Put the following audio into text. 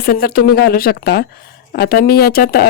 असेल तर तुम्ही घालू शकता. आता मी याच्यात